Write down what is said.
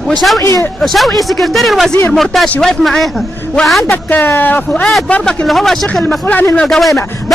وشوقي سكرتير الوزير مرتشي واقف معاها، وعندك فؤاد برضك اللي هو الشيخ المسؤول عن الجوامع. ده.